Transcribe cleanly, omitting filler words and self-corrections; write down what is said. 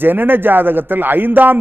ஜனன ஜாதகத்தில் 5ஆம்